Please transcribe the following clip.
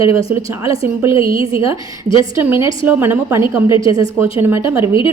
వస్తువులు చాలా సింపుల్గా ఈజీగా జస్ట్ మినిట్స్లో మనము పని కంప్లీట్ చేసేసుకోవచ్చు అనమాట. మరి వీడియో.